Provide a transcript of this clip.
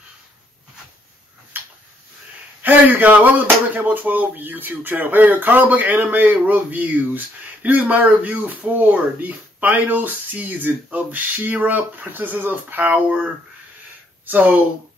Hey you guys, welcome to Batman Campbell 12 YouTube channel. Here are your comic book anime reviews. Here's my review for the final season of She-Ra, Princesses of Power. So,